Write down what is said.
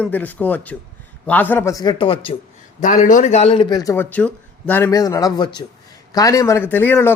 తెలుసుకోవచ్చు, వాసన పసిగట్టవచ్చు, దానిలోని గాలిని పీల్చవచ్చు, దాని మీద నడవవచ్చు. కానీ మనకు తెలియని.